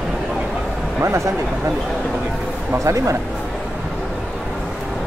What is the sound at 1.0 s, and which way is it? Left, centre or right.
Speech, right.